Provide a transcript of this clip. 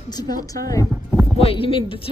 It's about time. Wait, you mean the